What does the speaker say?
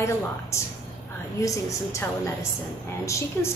A lot using some telemedicine, and she can.